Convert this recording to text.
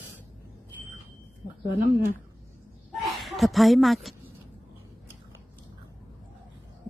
มะเขือนำนะ ถ้าไผมัก